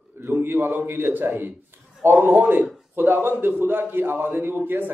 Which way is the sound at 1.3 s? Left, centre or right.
Right.